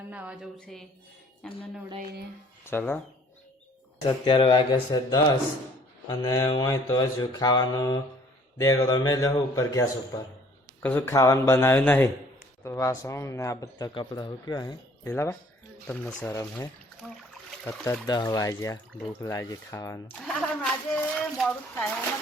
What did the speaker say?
નાવા જવું છે એમને નવડાવીને. ચલો, અત્યારે વાગે છે 10 અને હું તો હજુ ખાવાનો દેગડો મેલ્યો ઉપર ગેસ ઉપર, કશું ખાવાનું બનાવ્યું નહીં. તો વાસણ ને આ બધા કપડાં હુક્યો અહીં. લીલાબા, તમને શરમ હે? અત્યારે 10 વાગ્યા, ભૂખ લાગી ખાવાનું. આજે મોડું જ થાય.